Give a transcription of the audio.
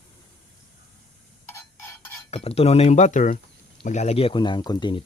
Kapag tunaw na yung butter, maglalagay ako ng konti nito.